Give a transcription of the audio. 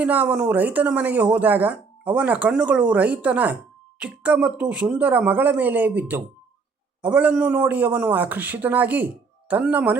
ದಿನ ಅವನು ರೈತನ ಮನೆಗೆ ಹೋದಾಗ ಅವನ ಕಣ್ಣುಗಳು ರೈತನ ಚಿಕ್ಕ ಮತ್ತು ಸುಂದರ ಮಗಳ ಮೇಲೆ ಬಿದ್ದವು. ಅವಳನ್ನು ನೋಡಿ ಅವನು ಆಕರ್ಷಿತನಾಗಿ ತನ್ನ.